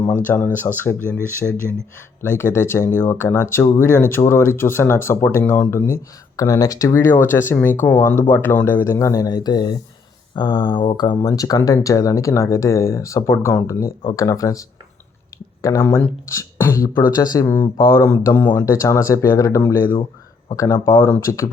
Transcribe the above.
మన ఛానల్ని సబ్స్క్రైబ్ చేయండి, షేర్ చేయండి, లైక్ అయితే చేయండి. ఓకేనా? వీడియోని చివరి వరకు చూస్తే నాకు సపోర్టింగ్గా ఉంటుంది. కానీ నెక్స్ట్ వీడియో వచ్చేసి మీకు అందుబాటులో ఉండే విధంగా నేనైతే ఒక మంచి కంటెంట్ చేయడానికి నాకైతే సపోర్ట్గా ఉంటుంది. ఓకేనా ఫ్రెండ్స్? కానీ మంచి ఇప్పుడు వచ్చేసి పావురం దమ్ము అంటే చాలాసేపు ఎగరడం లేదు. ఓకేనా? పావురం చిక్కి.